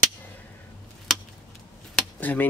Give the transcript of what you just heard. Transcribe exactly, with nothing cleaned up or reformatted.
So I mean.